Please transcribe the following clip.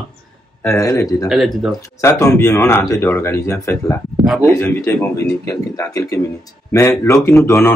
Elle est dedans. Elle est dedans. Ça tombe bien, mais on est en train d'organiser une fête là. Ah bon? Les invités vont venir dans quelques minutes. Mais l'eau qui nous donnons.